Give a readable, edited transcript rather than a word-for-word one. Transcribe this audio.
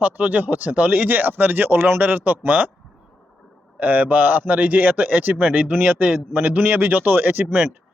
পাত্র যে হচ্ছেন, তাহলে এই যে আপনার যে অলরাউন্ডারের তকমা বা আপনার এই যে এত অ্যাচিভমেন্ট এই দুনিয়াতে, মানে দুনিয়াবি যত অ্যাচিভমেন্ট।